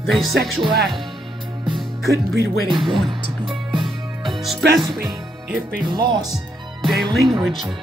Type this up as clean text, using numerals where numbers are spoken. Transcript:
Their sexual act couldn't be the way they want it to be. Especially if they lost their language.